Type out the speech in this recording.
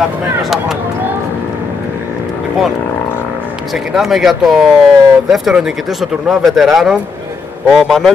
Αγαπημένοι τόσα χρόνια. Λοιπόν, ξεκινάμε για το δεύτερο νικητή στο τουρνουά βετεράνων, ο Μανώλης.